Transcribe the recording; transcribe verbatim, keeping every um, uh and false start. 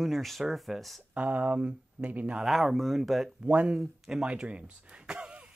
Lunar surface. Um, maybe not our moon, but one in my dreams.